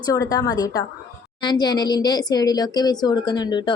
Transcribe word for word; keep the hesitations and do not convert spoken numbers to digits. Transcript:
വെച്ച് കൊടുത്താൽ മതി കേട്ടോ. ഞാൻ ജനലിന്റെ സൈഡിലൊക്കെ വെച്ച് കൊടുക്കുന്നുണ്ട് കേട്ടോ.